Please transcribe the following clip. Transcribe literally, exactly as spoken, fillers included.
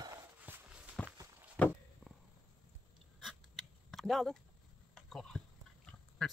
Ne aldın? Kola.